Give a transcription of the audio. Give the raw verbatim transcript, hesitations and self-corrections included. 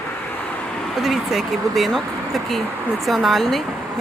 Подивіться, який будинок, такий національний.